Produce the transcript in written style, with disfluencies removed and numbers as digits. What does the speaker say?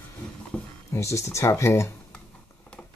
There's just a tab here.